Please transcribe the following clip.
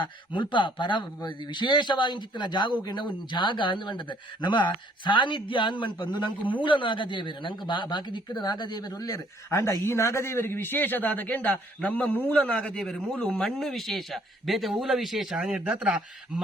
ಮುಲ್ಪ ಪರ ವಿಶೇಷವಾಗಿ ಚಿತ್ತನ ಜಾಗ ನಾವು ಜಾಗ ಅಂದ್ವಂಡದ ನಮ್ಮ ಸಾನ್ನಿಧ್ಯ ಅನ್ಮನ್ಪಂದು ನಂಗೆ ಮೂಲ ನಾಗದೇವರು, ನಂಗೆ ಬಾಕಿ ದಿಕ್ಕದ ನಾಗದೇವರು ಒಲ್ಲೇರು. ಅಂಡ ಈ ನಾಗದೇವರಿಗೆ ವಿಶೇಷದಾದ ಕೆಂಡ ನಮ್ಮ ಮೂಲ ನಾಗದೇವರು ಮೂಲ ಮಣ್ಣು ವಿಶೇಷ, ಬೇತೆ ಮೂಲ ವಿಶೇಷ ಹತ್ರ.